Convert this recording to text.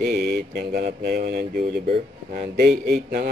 8, yung ganap ngayon ng Juliver. Day 8 na nga.